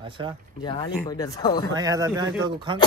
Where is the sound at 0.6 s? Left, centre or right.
Centre.